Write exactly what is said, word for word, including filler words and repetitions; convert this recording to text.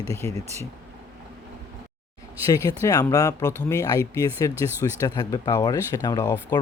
দেখিয়ে দিচ্ছি। সেক্ষেত্রে আমরা প্রথমেই আইপিএসের যে সুইচটা থাকবে পাওয়ারে, সেটা আমরা অফ করব।